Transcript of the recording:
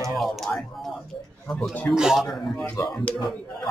Two water energy.